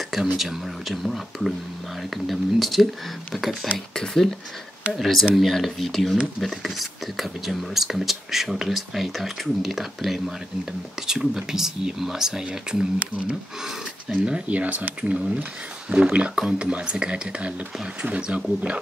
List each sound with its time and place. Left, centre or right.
0.1 s speech: centre
3.7 s speech: centre
13.7 s speech: centre
14.5 s speech: right